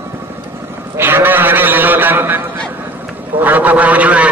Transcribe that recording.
Hende hende lelo tan ho ko ko hujue.